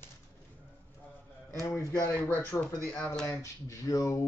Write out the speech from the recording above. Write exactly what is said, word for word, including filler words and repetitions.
And we've got a retro for the Avalanche, Joe.